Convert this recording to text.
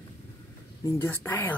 Ninja style.